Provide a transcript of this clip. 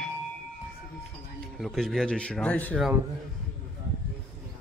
लोकेश भैया जय श्री राम। जय श्री राम।